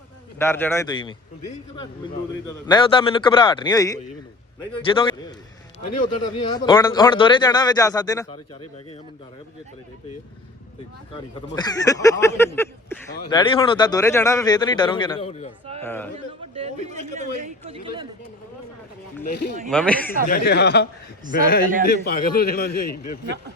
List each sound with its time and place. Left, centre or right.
0.3 s speech: centre
2.6 s speech: centre
11.5 s speech: centre
16.6 s speech: centre
19.6 s speech: centre
20.2 s a man's voice: left
21.7 s a man's voice: right
22.0 s a man's voice: left